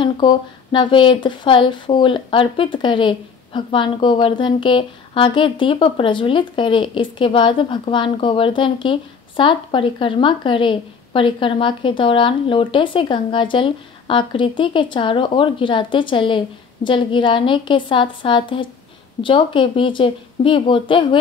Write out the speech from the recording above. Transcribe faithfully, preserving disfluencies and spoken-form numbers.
को नैवेद्य, फल, फूल अर्पित करे। भगवान गोवर्धन के आगे दीप प्रज्वलित करे। इसके बाद भगवान गोवर्धन की सात परिक्रमा करे। परिक्रमा के दौरान लोटे से गंगा जल आकृति के चारों ओर गिराते चले। जल गिराने के साथ साथ जौ के बीज भी बोते हुए।